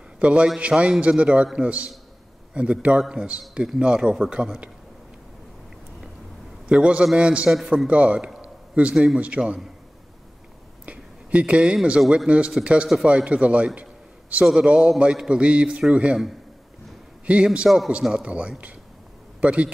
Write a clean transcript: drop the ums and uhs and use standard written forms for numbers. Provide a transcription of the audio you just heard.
The light shines in the darkness, and the darkness did not overcome it. There was a man sent from God, whose name was John. He came as a witness to testify to the light, so that all might believe through him. He himself was not the light, but he